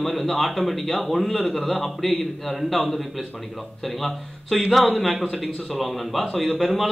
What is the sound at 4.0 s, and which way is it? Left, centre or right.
A man's voice, centre.